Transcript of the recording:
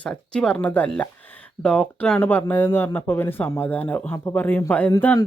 സച്ചി പറഞ്ഞതല്ല, ഡോക്ടറാണ് പറഞ്ഞതെന്ന് പറഞ്ഞപ്പോൾ അവന് സമാധാനമാവും. അപ്പോൾ പറയും, എന്താണ്?